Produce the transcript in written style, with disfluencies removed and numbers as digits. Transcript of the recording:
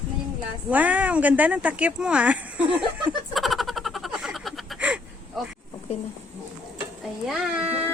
Na yung lasa. Wow, ang ganda ng takip mo ah. Okay na. Ayan.